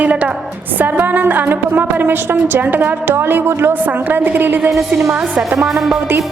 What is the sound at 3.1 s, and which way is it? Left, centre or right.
Speech, right.